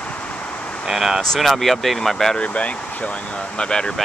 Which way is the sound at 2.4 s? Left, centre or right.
Left.